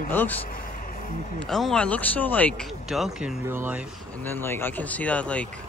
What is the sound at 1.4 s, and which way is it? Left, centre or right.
Speech, centre.